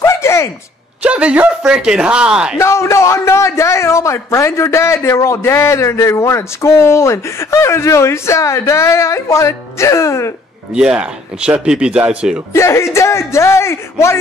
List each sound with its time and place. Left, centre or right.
0.0 s a sound: left
1.0 s speech: centre
2.6 s a man's voice: left
10.7 s speech: centre
12.5 s speech: left